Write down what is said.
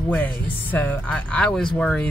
Way. So I was worried.